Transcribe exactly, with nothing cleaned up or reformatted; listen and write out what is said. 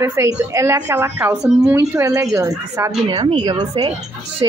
Perfeito. Ela é aquela calça muito elegante, sabe, né, amiga? Você chega